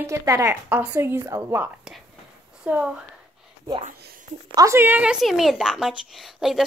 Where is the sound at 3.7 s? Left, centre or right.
Right.